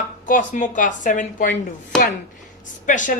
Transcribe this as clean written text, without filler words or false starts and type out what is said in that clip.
Cosmo का 7.1 special.